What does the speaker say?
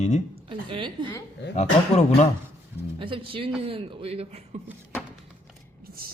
아니, 에? 아, 거꾸로구나. 아니, 쌤 지훈이는 오히려.